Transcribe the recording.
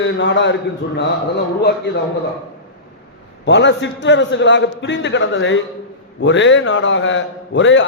நாடா இருக்குன்னு சொன்னா அதெல்லாம் உருவாக்கியது அவங்க தான். பல சிற்றரசுகளாக பிரிந்து கிடந்ததை ஒரே நாடாக, ஒரே